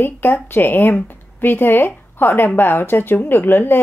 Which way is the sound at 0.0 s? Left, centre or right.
Left.